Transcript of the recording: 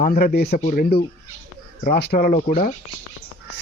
ఆంధ్రదేశపు రెండు రాష్ట్రాలలో కూడా.